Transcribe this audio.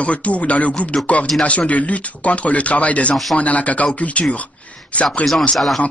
Retour dans le groupe de coordination de lutte contre le travail des enfants dans la cacaoculture. Sa présence à la rencontre.